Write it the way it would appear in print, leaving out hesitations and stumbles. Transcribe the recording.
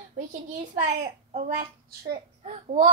We can use my electric.